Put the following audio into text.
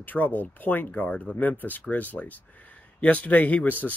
Troubled point guard of the Memphis Grizzlies. Yesterday he was